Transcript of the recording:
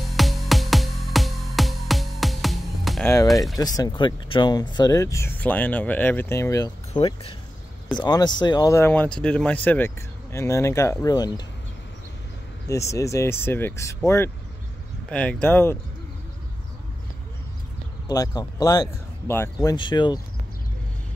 Alright, just some quick drone footage, flying over everything real quick. Is honestly all that I wanted to do to my Civic, and then it got ruined. This is a Civic Sport, bagged out, black on black, black windshield.